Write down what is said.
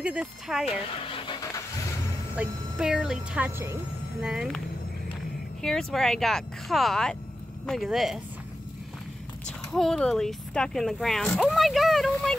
Look at this tire, like barely touching. And then here's where I got caught. Look at this. Totally stuck in the ground. Oh my God, oh my